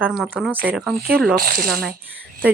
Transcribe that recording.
মতনও সেরকম কেউ লোক ছিল না। তো।